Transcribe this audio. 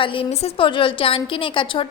आली मिसेस पौडवालच्या आणखीन एका छोट्या.